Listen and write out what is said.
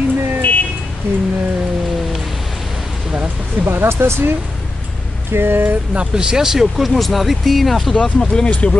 Είναι την παράσταση και να πλησιάσει ο κόσμος να δει τι είναι αυτό το άθλημα που λέμε ιστιοπλοεία.